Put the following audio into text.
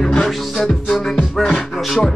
She said the feeling is rare, no short.